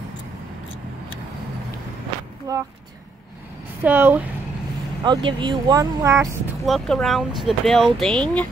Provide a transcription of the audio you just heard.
Locked. So I'll give you one last look around the building.